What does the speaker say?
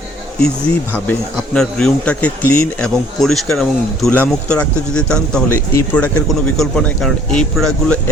ইজিভাবে আপনার রুমটাকে ক্লিন এবং পরিষ্কার এবং ধুলামুক্ত রাখতে যদি চান, তাহলে এই প্রোডাক্টের কোনো বিকল্প নাই, কারণ এই প্রোডাক্টগুলো।